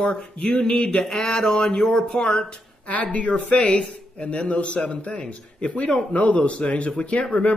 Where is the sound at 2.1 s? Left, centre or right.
Left.